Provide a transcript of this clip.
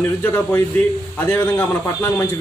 నిరుద్యోగ పోయిద్ది. అదేవిధంగా మన పట్టణానికి మంచి.